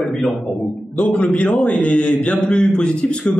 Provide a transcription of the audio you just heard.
Le bilan pour vous? Donc le bilan il est bien plus positif parce que